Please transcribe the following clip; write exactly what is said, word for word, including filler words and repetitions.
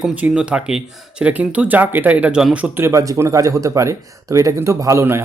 চিহ্ন থাকে, সেটা কিন্তু যাক, এটা এটা জন্মসূত্রে বা যে কোনো কাজে হতে পারে, তবে এটা কিন্তু ভালো নয়।